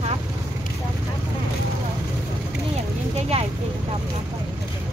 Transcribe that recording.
พับ จอพับค่ะ นี่อย่างยิ่งจะใหญ่จริงจอพับอะ